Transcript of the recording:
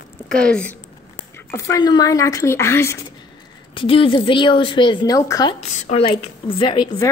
Because a friend of mine actually asked to do the videos with no cuts or like very, very